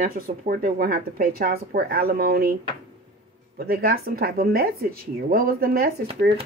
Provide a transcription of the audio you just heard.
Financial support, they were going to have to pay child support, alimony. But they got some type of message here. What was the message, Spirit?